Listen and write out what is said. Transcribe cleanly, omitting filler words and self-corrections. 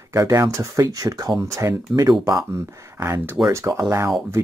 Go down to featured content, middle button, and where it's got allow